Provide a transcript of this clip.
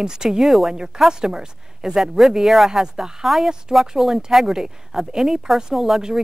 To you and your customers is that Riviera has the highest structural integrity of any personal luxury.